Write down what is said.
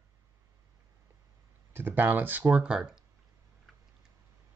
To the balanced scorecard.